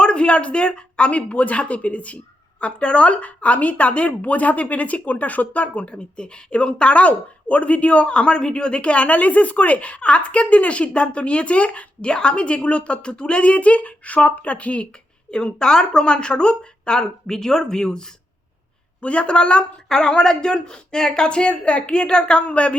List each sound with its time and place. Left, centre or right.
0.0 s a woman's voice: left
19.0 s speech: left